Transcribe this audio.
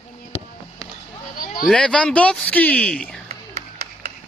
Lewandowski!